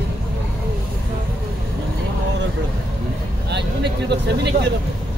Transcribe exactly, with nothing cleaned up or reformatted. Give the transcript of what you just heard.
ಇವನೇ ಕೇಳ್ಬೇಕು, ಸಮೀನೇ ಕೇಳ್ಬೇಕು.